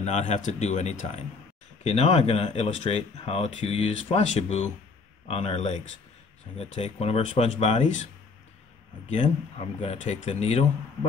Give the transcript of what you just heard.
Not have to do any tying. Okay, now I'm going to illustrate how to use Flashabou on our legs. So I'm going to take one of our sponge bodies. Again, I'm going to take the needle.